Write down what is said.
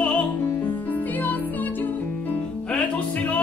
Stia saggio. E tu si.